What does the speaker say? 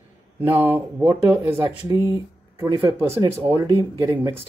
Now water is actually 25%. It's already getting mixed.